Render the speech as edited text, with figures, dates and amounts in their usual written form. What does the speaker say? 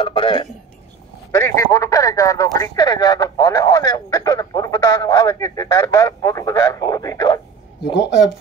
पड़े। घड़ी थी फोटो करे चार दो, घड़ी करे चार दो, थाने ओने बिटो ने फोटो बता आवे थी, तार बार फोटो बता, फोटो दी तो। देखो, ए।